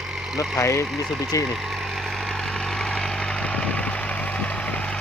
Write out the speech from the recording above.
รถไถมิตซูบิชินี่